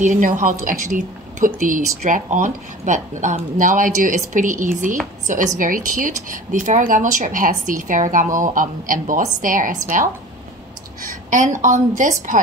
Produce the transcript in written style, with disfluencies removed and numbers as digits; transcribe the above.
Didn't know how to actually put the strap on, but now I do. It's pretty easy, so it's very cute. The Ferragamo strap has the Ferragamo embossed there as well. And on this part,